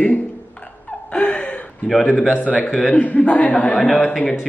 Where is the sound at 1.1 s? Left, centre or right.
Left.